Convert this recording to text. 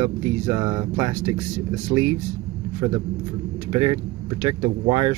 Up these plastic sleeves to protect the wires.